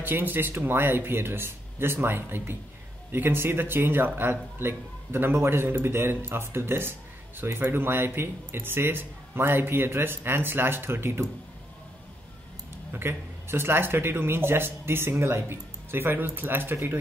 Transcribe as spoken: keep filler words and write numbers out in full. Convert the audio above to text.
Change this to my I P address, just my I P. You can see the change at like the number what is going to be there after this. So if I do my I P, it says my I P address and slash thirty-two. Okay, so slash thirty-two means just the single I P. So if I do slash thirty-two,